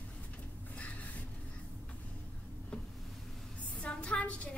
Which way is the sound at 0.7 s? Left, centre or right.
Left.